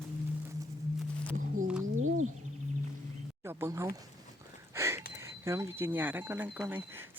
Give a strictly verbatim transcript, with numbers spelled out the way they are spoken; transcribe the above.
โอ้โห จอบเบิ่งเฮา แล้วมันจะกินยาได้ก็แรงก็แรง.